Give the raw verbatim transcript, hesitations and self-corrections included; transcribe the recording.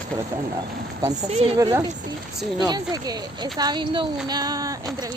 Por acá en la panza, sí, ¿verdad? Sí, Sí. Sí, no. Fíjense que estaba viendo una entrevista.